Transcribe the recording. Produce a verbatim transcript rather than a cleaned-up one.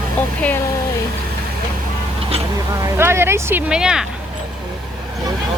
โอเคเลย เราจะได้ชิมไหมเนี่ย